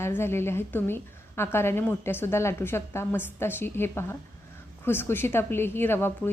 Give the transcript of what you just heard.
तयार झालेले आहेत. तुम्ही आकाराने मोठ्यासुद्धा लाटू शकता. मस्त अशी हे पहा, खुसखुशीत आपली ही रवा पोळी.